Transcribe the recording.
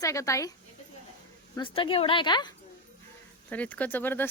आहे का ताई? नुसतं घेवडा आहे का? तर इतकं जबरदस्त.